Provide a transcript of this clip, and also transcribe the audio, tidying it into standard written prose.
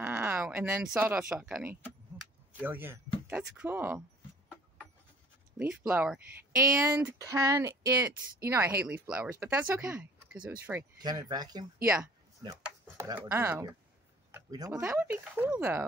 Wow. And then sawed-off shotgunny. Oh, yeah. That's cool. Leaf blower. And can it, you know, I hate leaf blowers, but that's okay because it was free. Can it vacuum? Yeah. No. That would be here. We don't. Well, that would be cool, though.